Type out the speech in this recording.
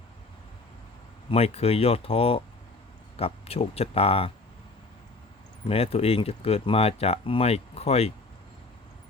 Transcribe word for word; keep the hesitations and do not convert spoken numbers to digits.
ไม่เคยย่อท้อกับโชคชะตา แม้ตัวเองจะเกิดมาจะไม่ค่อย